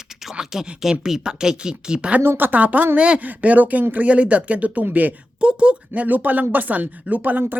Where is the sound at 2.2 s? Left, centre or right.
Right.